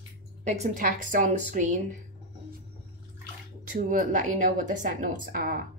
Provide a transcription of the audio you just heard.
Like some text on the screen to let you know what the scent notes are.